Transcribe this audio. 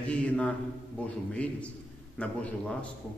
Надії на Божу милість, на Божу ласку.